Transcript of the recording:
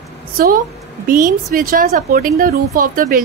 So beams which are supporting the roof of the building.